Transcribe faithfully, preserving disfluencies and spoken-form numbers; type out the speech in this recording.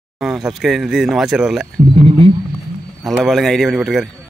Subscribe இது இன்னும் watcher வரல. நல்ல பாலுங்க, ஐடியா பண்ணி போட்டிருக்காரு.